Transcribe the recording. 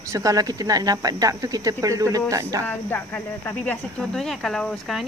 So kalau kita nak dapat dark tu, kita perlu terus, letak dark. Dark colour. Tapi biasa contohnya kalau sekarang.